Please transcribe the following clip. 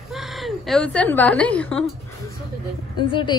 એવું છે ને બા, નહીં છૂટી.